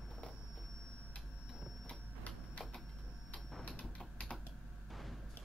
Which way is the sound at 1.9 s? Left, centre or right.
Left.